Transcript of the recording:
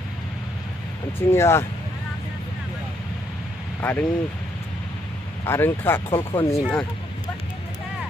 An·ching ia a·ringka a·kolko nina.